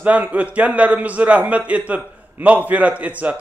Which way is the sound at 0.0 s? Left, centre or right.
Centre.